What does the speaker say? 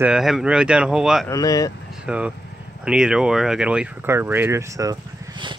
I haven't really done a whole lot on that, so on either or, I gotta wait for carburetor, so.